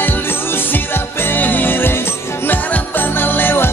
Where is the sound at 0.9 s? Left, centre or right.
Left.